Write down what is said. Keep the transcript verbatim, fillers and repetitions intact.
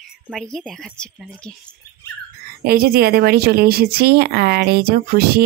বাড়ি গিয়ে দেখাচ্ছি আপনাদেরকে। এই যে দিয়াদের বাড়ি চলে এসেছি, আর এই যে খুশি।